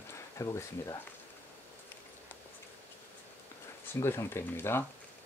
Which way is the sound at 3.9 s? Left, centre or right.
Left.